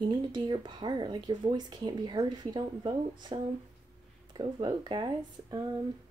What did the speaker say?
You need to do your part. Like, your voice can't be heard if you don't vote. So go vote, guys.